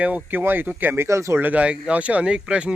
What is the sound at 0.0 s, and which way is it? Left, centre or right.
Speech, right.